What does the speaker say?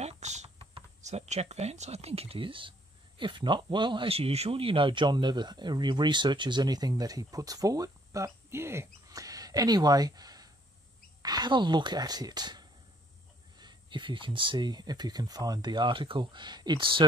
Is that Jack Vance? I think it is. If not, well, as usual, you know John never researches anything that he puts forward, but yeah. Anyway, have a look at it. If you can see, if you can find the article. It's